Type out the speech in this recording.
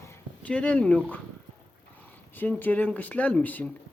Cerenluk. Sen Ceren kızlar mısın?